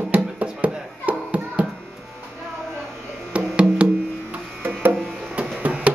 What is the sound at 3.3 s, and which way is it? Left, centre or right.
Music, right.